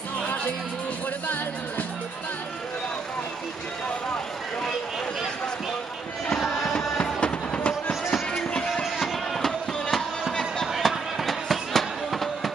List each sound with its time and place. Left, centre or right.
6.4 s music: centre
7.2 s music: left
9.0 s music: centre
10.8 s fireworks: centre